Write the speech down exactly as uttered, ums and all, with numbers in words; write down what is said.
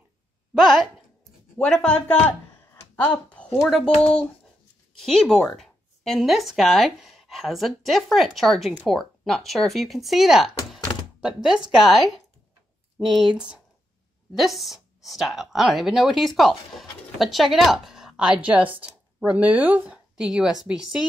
But what if I've got a portable keyboard? And this guy has a different charging port. Not sure if you can see that. But this guy needs this style. I don't even know what he's called, but check it out. I just remove the U S B C.